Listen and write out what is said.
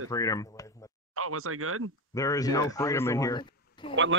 Freedom. Oh, was I good? There is no freedom in here. What?